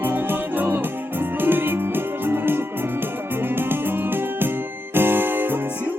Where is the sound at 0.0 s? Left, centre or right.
Right.